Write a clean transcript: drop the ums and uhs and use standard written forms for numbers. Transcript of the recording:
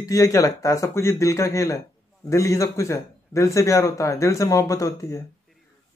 तो ये क्या लगता है सब कुछ ये दिल का खेल है? दिल ही सब कुछ है, दिल से प्यार होता है, दिल से मोहब्बत होती है।